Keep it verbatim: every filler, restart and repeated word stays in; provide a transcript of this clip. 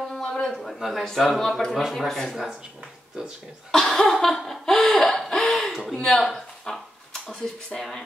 Um labrador. Mas Nós num apartamento é vamos comprar cães de impossível. Raça, todos os cães de raça. Estou brincando. Não. Ah, vocês percebem?